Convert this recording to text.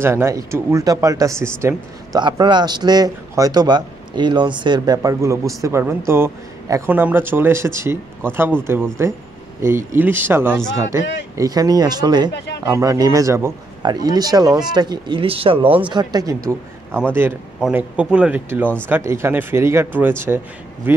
যায় না, একটু উল্টাপাল্টা সিস্টেম। তো আপনারা আসলে হয়তোবা এই লঞ্চের ব্যাপারগুলো বুঝতে পারবেন। তো এখন আমরা চলে এসেছি কথা বলতে বলতে এই ইলিশা লঞ্চ ঘাটে। এইখানেই আসলে আমরা নেমে যাব। আর ইলিশা লঞ্চ ঘাটটা কিন্তু আমাদের অনেক পপুলার একটি লঞ্চ ঘাট। এখানে ফেরিঘাট রয়েছে।